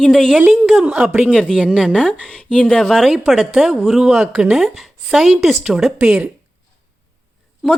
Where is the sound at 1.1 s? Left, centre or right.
Centre.